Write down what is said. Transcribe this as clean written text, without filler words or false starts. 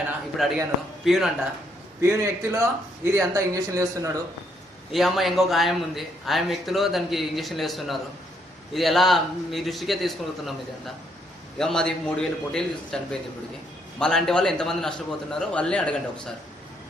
ఇప్పుడు అడిగాను, ప్యూన్ అంట. ప్యూన్ వ్యక్తిలో ఇది అంతా ఇంజక్షన్లు వేస్తున్నాడు. ఈ అమ్మాయి ఇంకొక ఆయం ఉంది, ఆయమ్మ వ్యక్తిలో దానికి ఇంజక్షన్లు వేస్తున్నారు. ఇది ఎలా మీ దృష్టికే తీసుకుంటున్నాం ఇది అంతా. ఇక మాది 3000 పొట్టేలు చనిపోయింది ఇప్పటికి. మాలాంటి వాళ్ళు ఎంతమంది నష్టపోతున్నారో వాళ్ళని అడగండి ఒకసారి.